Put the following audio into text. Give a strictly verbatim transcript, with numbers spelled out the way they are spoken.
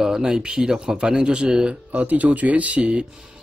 那一批的话，反正就是呃，地球崛起。